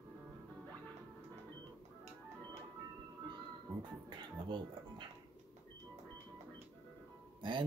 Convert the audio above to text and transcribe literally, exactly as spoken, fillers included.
Woot woot, level eleven. And